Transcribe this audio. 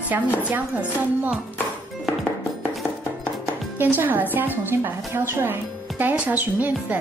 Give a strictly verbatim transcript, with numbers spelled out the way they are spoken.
小米椒和蒜末。腌制好的虾，重新把它挑出来，加一少许面粉。